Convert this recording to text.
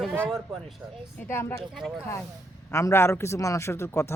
এটা আমরা খাই। আমরা আরো কিছু মানুষের সাথে কথা।